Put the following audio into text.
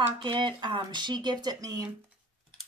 Pocket. She gifted me.